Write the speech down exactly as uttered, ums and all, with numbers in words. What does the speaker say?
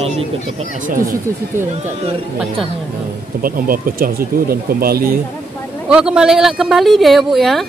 Kembali ke tempat asalnya. Di situ situ rancak tu pecahnya. Ya, tempat ombak pecah situ dan kembali. Oh, kembali kembali dia ya, Bu, ya.